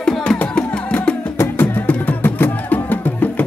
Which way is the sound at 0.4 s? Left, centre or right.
Left.